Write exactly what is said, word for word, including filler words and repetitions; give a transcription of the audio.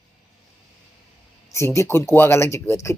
สิ่งที่คุณกลัวกำลังจะเกิดขึ้น